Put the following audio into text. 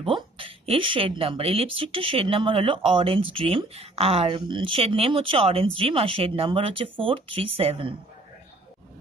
এর shade number, এই লিপস্টিকটার shade number হলো অরেঞ্জ ড্রিম, আর শেড নেম হচ্ছে অরেঞ্জ ড্রিম, আর শেড নাম্বার হচ্ছে 437।